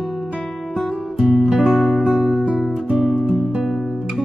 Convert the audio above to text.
(no speech)